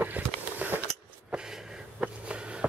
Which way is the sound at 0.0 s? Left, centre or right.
Right.